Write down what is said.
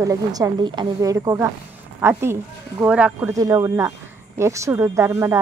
తొలగించండి అని వేడుకోగా అతి ఘోరాకృతిలో ఉన్న యక్షుడు.